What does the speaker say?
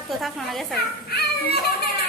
তো থাকলো না, গেছে।